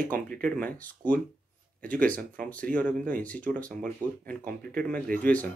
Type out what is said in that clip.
I completed my school education from Sri Aurobindo Institute of Sambalpur and completed my graduation.